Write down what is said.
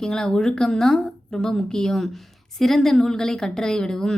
ஓகேங்களா? ஒழுக்கம்தான் ரொம்ப முக்கியம். சிறந்த நூல்களை கற்றலை விடவும்.